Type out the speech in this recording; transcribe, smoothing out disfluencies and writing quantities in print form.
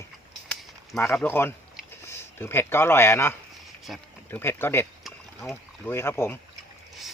มาครับทุกคน ถึงเผ็ดก็อร่อยอะเนาะ แซ่บ ถึงเผ็ดก็เด็ด เอาลุยครับผม